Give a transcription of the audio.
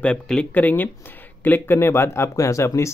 पे आप क्लिक करेंगे। क्लिक करने के बाद आपको यहाँ से अपनी